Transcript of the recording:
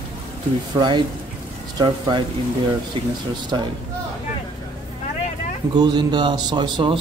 To be fried, stir fried in their signature style. Goes in the soy sauce.